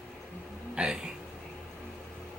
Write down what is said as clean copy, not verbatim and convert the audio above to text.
Hey.